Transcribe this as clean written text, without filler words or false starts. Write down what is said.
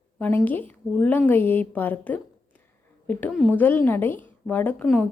வணங்கி உள்ளங்கையை பார்த்து விட்டு முதல் நடை வடக்கு நோக்கி.